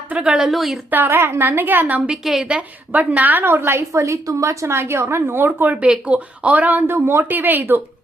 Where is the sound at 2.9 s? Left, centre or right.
Right.